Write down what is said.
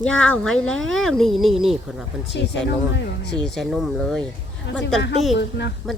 ย่าเอาให้แล้ว นี่ นี่ นี่ เพิ่นว่า เพิ่นชี้ใส่นม ชี้ใส่นมเลย มันตั้งตี มัน